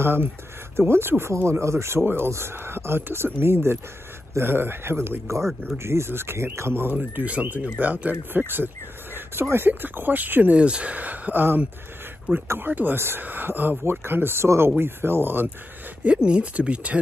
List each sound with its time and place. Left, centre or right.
0.0 s speech: right
6.9 s speech: right
16.0 s speech: centre